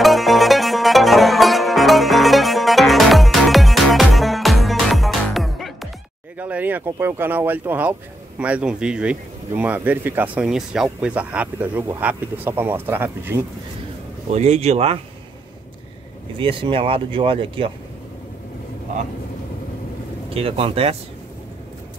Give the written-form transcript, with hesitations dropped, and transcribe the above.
E aí, galerinha, acompanha o canal Wellington Raupp. Mais um vídeo aí de uma verificação inicial, coisa rápida, jogo rápido, só para mostrar rapidinho. Olhei de lá e vi esse melado de óleo aqui, ó. Ó. O que que acontece?